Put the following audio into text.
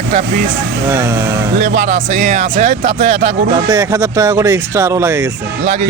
একটা piece. Labour আছে, এ আছে, তাতে একটা গরু। তাতে 1000 টাকা করে এক্সট্রা আরো লাগে গেছে। লাগে।